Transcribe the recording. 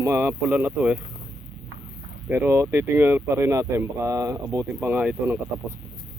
Mapula na to eh. Pero titingnan pa rin natin, baka abutin pa nga ito ng katapos.